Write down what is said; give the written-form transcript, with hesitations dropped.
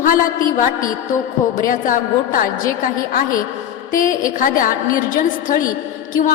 तुम्हाला ती वाटी, तो खोबऱ्याचा गोटा जे काही आहे ते एखाद्या निर्जन स्थळी किंवा